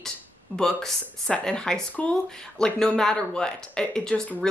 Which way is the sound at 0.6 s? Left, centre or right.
Centre.